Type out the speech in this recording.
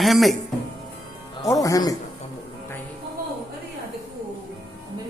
Handmade. All handmade. မဟုတ်အဲ့ဒီဟာတခု။